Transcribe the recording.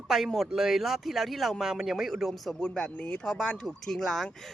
ไปหมดเลยรอบที่แล้วที่เรามามันยังไม่อุดมสมบูรณ์แบบนี้ เพราะบ้านถูกทิ้งร้าง